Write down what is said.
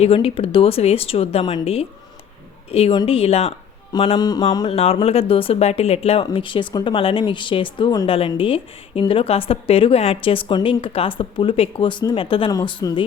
ఇగోండి ఇప్పుడు దోశ వేసి చూద్దామండి. ఇగోండి ఇలా మనం మామూలు నార్మల్గా దోశ బ్యాటీలు ఎట్లా మిక్స్ చేసుకుంటాం అలానే మిక్స్ చేస్తూ ఉండాలండి. ఇందులో కాస్త పెరుగు యాడ్ చేసుకోండి, ఇంకా కాస్త పులుపు ఎక్కువ వస్తుంది, మెత్తదనం వస్తుంది.